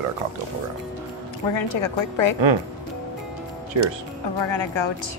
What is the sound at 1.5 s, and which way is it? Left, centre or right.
Speech, left.